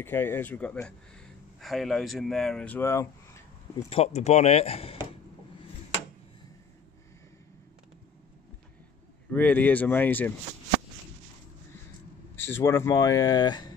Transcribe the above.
Indicators, we've got the halos in there as well. We've popped the bonnet. Really is amazing. This is one of my